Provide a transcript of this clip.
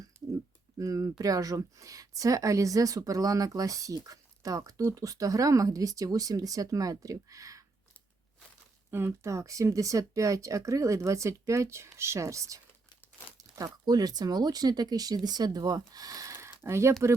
Пряжу. Це Alize Superlana Classic. Так, тут у 100 грамах 280 метрів. Так, 75 акрил і 25 шерсть. Так, колір це молочний такий, 62. Я